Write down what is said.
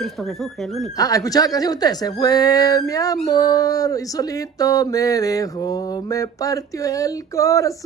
Cristo Jesús, que es el único. Ah, ¿escuchaba la canción usted? Se fue mi amor y solito me dejó, me partió el corazón.